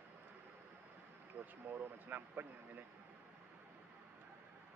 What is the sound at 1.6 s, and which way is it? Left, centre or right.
Speech, right.